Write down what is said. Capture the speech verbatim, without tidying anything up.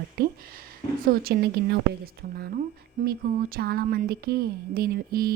కాబట్టి సో చిన్న గిన్నె ఉపయోగిస్తున్నాను. మీకు చాలామందికి దీని ఈ.